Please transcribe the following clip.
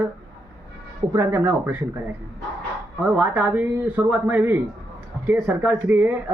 ઉપરાંત એમના ઓપરેશન કર્યા છે. હવે વાત આવી શરૂઆતમાં એવી કે સરકારશ્રીએ.